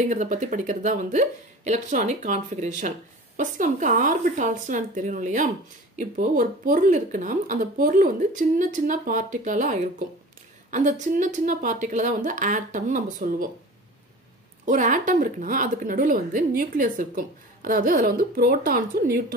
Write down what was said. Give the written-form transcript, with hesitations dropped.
அப்படிங்கிறத பற்றி படிக்கிறது தான் வந்து electronic configuration. First நமக்கு ஆர்பிட்டால்ஸ்னு தெரியணும் இல்லையா? இப்போ ஒரு பொருள் இருக்குன்னா அந்த பொருள் வந்து சின்ன சின்ன பார்ட்டிக்கலாக இருக்கும். அந்த சின்ன சின்ன பார்ட்டிக்கலை தான் வந்து ஆட்டம் நம்ம சொல்லுவோம். ஒரு ஆட்டம் இருக்குன்னா அதுக்கு நடுவில் வந்து நியூக்ளியஸ் இருக்கும். அதாவது அதில் வந்து புரோட்டான்ஸும் நியூட்ரான்ஸும்.